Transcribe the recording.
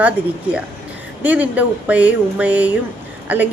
നീ നിന്റെ ഉപ്പയെയും ഉമ്മയെയും അല്ലെങ്കിൽ.